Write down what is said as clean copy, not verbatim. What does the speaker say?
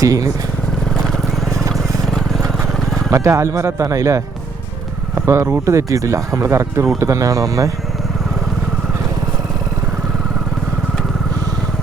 Scene മറ്റേ ആൽമരം എത്താനായില്ലേ? അപ്പോൾ root തെറ്റിയിട്ടില്ല, നമ്മൾ കറക്റ്റ് റൂട്ട് തന്നെയാണ് വന്നത്.